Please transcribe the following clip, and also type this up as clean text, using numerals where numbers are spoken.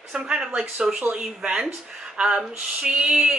Some kind of like social event. She